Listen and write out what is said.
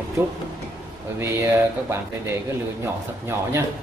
Chút, bởi vì các bạn phải để cái lửa nhỏ thật nhỏ nha.